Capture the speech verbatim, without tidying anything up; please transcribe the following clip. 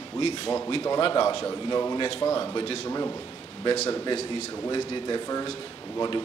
We we throwing our dog show, you know, and that's fine. But just remember, best of the best, East of the West did that first. We're gonna do.